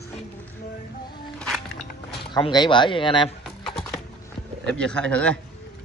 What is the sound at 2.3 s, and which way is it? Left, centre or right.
Speech, centre.